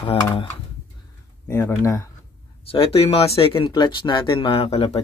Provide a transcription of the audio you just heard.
Meron na. So ito yung mga second clutch natin mga kalapatids.